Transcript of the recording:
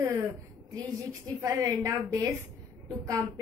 365 and a half days to complete.